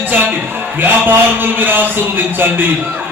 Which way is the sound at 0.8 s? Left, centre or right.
Right.